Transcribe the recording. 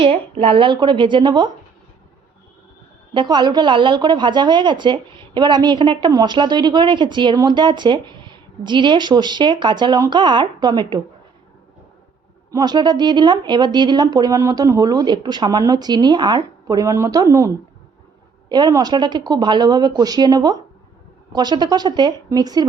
লাল লাল করে ভেজে নেব। দেখো আলুটা লাল লাল করে ভাজা হয়ে গেছে। এবার আমি এখানে একটা মশলা তৈরি করে রেখেছি, এর মধ্যে আছে জিরে, সর্ষে, কাঁচা লঙ্কা আর টমেটো। মশলাটা দিয়ে দিলাম। এবার দিয়ে দিলাম পরিমাণ মতন হলুদ, একটু সামান্য চিনি আর পরিমাণ মতো নুন। এবার মশলাটাকে খুব ভালোভাবে কষিয়ে নেব। কষাতে কষাতে মিক্সির